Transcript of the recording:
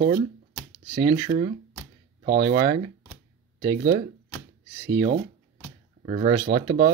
Sandshrew, Poliwag, Diglett, Seal, Reverse Electabuzz.